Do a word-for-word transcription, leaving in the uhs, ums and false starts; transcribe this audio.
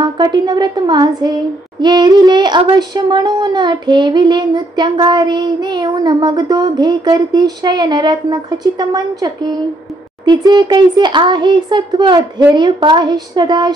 कठीण व्रत माझे. येरिले अवश्य म्हणून ठेविले नृत्यांगारी नेऊन मग दोघे करती शयन रत्न खचित मंचकी. तिचे कैसे आहे सत्व धैर्य पाहे सदा.